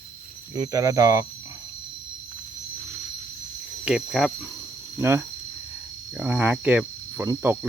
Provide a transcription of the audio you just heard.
ดูแต่ละดอก เก็บครับ เนอะ ก็หาเก็บฝนตก